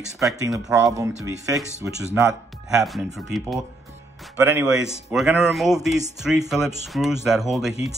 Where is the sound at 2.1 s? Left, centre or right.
Centre.